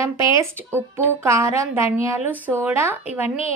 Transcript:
Paste, ఉప్పు, కారం, ధనియాలు, సోడా ఇవన్నీ.